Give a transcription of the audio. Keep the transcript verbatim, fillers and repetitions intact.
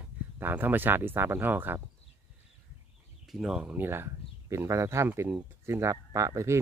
ตามธรรมชาติอีสานบ้านเฮาครับ พี่น้องนี่ล่ะเป็นวัฒนธรรมเป็นศิลปะประเพ